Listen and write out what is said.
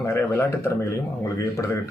நிறைய விளையாட்டு திறமைகளையும் அவங்களுக்கு ஏற்படுத்த.